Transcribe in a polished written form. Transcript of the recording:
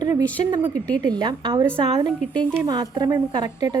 ഒരു വിഷൻ നമുക്ക് കിട്ടിയിട്ടില്ല. ആ ഒരു സാധനം കിട്ടിയെങ്കിൽ മാത്രമേ നമുക്ക് കറക്റ്റായിട്ട്.